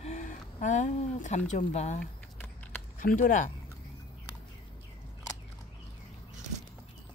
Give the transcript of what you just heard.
아, 감 좀 봐. 감돌아.